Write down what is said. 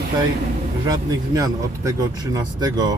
Tutaj żadnych zmian od tego 13.